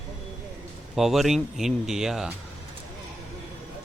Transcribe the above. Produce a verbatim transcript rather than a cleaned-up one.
Powering India.